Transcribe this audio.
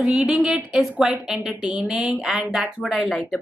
Reading it is quite entertaining, and that's what I liked.